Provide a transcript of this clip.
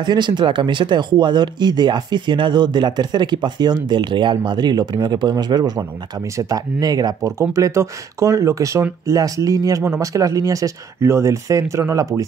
Entre la camiseta de jugador y de aficionado de la tercera equipación del Real Madrid. Lo primero que podemos ver, pues bueno, una camiseta negra por completo con lo que son las líneas, bueno, más que las líneas es lo del centro, ¿no? La publicidad.